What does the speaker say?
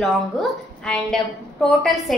Long and total set.